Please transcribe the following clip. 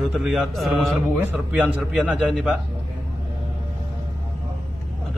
Terlihat Serbu-serbu ya? Serpian-serpian aja ini, Pak.